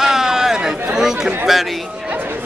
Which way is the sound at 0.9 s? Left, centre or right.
Centre.